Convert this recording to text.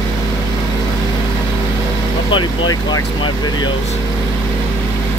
My buddy Blake likes my videos.